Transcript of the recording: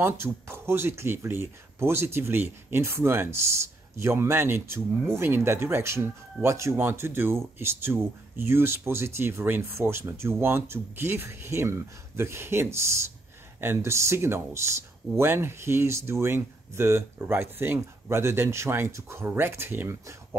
Want to positively influence your man into moving in that direction, what you want to do is to use positive reinforcement. You want to give him the hints and the signals when he's doing the right thing, rather than trying to correct him.